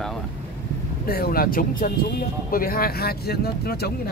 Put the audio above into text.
Đều là chống chân xuống nhá. Bởi vì hai chân nó chống như này.